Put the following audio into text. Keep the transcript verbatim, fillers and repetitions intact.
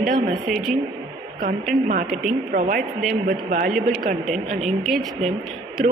Messaging content marketing provides them with valuable content and engage them through.